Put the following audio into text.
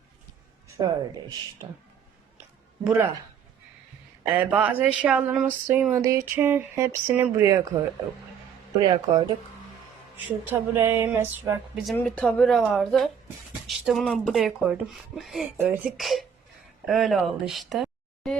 Şöyle işte. Bura. Bazı eşyalarımız sığmadığı için hepsini buraya koyduk. Şu tabureyi mesela, bak bizim bir tabure vardı. İşte bunu buraya koydum. Artık öyle oldu işte.